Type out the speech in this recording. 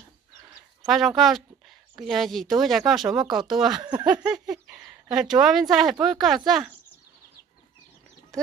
Phải rằng có gì tôi giờ có số mà cậu tua. Chúa bên xa bữa có sao.